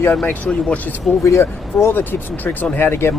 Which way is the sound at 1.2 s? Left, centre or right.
Left.